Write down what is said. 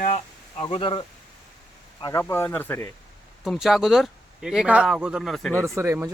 अगोदर आगाप नर्सरी आहे. तुमच्या अगोदर एक महिना अगोदर नर्सरी आहे. नर्सरी आहे म्हणजे.